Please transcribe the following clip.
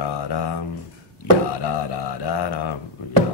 رام يا را را را رام.